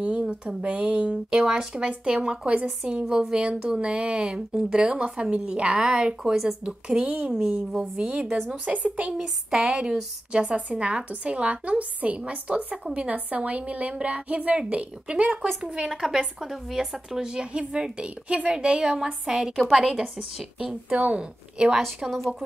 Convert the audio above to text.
Também. Eu acho que vai ter uma coisa assim envolvendo, né, um drama familiar, coisas do crime envolvidas. Não sei se tem mistérios de assassinato, sei lá. Não sei, mas toda essa combinação aí me lembra Riverdale. Primeira coisa que me veio na cabeça quando eu vi essa trilogia, Riverdale. Riverdale é uma série que eu parei de assistir. Então, eu acho que eu não vou